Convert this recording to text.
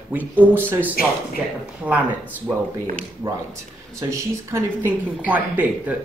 We also start to get the planet's well-being right. So she's kind of thinking quite big that